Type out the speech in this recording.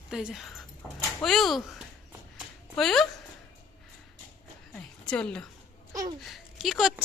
তো এই যে ওয়ু ওয়ু চললো। কি করছো?